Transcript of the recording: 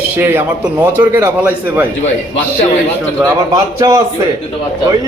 সেই আমার তো নজর কেড়ে ফেলাইছে ভাই। জি ভাই, বাচ্চা ভাই, বাচ্চা। সুন্দর। আবার বাচ্চাও আছে। জি ভাই, দুটো বাচ্চা। ওই।